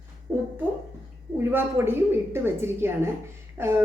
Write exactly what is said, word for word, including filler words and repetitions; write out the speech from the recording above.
ഉപ്പും ഉലുവാപ്പൊടിയും ഇട്ട് വെച്ചിരിക്കുകയാണ്.